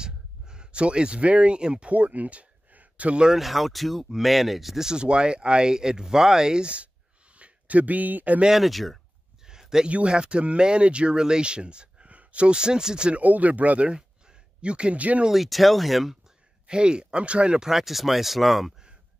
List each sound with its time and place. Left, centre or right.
0.0 s a sound: right
1.9 s a sound: right
3.3 s speech: centre
4.8 s speech: right
7.3 s speech: right
8.5 s speech: centre
9.4 s a sound: centre
9.8 s speech: right
13.2 s speech: right
13.8 s a sound: right
15.3 s speech: centre
16.6 s speech: right
17.6 s speech: centre